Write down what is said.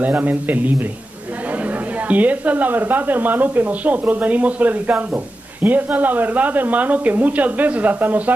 Verdaderamente libre. Y esa es la verdad, hermano, que nosotros venimos predicando. Y esa es la verdad, hermano, que muchas veces hasta nos ha